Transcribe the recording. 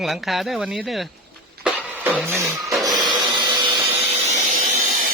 หลังคาเด้อวันนี้เด้อ เห็นไหมนี่